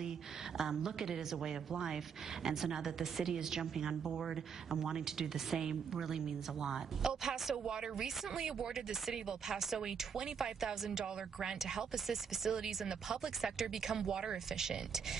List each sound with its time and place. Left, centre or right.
0.6 s a woman's voice: centre
9.1 s a woman's voice: centre